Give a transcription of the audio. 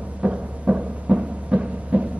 (no speech)